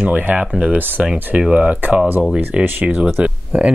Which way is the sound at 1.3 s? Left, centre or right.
Right.